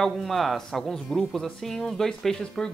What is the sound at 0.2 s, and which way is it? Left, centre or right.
A man's voice, centre.